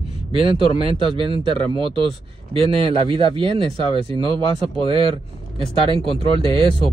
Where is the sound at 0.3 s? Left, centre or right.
Right.